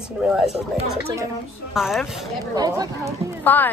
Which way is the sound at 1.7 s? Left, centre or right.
Centre.